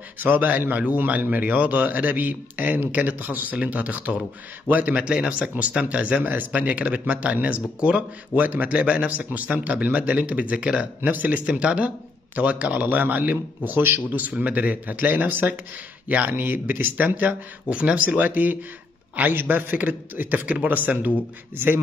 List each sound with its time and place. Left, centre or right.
0.2 s speech: right
11.4 s speech: centre